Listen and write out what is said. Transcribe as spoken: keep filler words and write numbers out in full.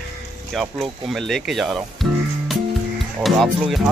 कि आप लोग को मैं लेके जा रहा हूँ और आप लोग यहाँ।